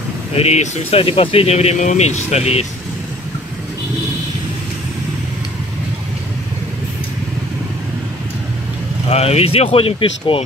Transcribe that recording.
Рис. Кстати, в последнее время его меньше стали есть. А везде ходим пешком.